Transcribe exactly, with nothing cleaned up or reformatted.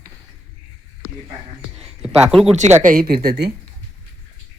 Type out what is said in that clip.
हे पाखरू कुठची काका ही फिरते ती?